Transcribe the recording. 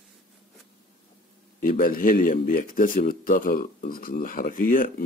يبقى الهيليوم بيكتسب الطاقة الحركية.